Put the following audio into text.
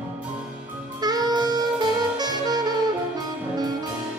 (no speech)